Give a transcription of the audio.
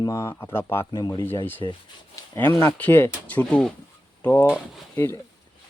આપણા પાકને મળી જાય છે. એમ નાખીએ છૂટું તો એ.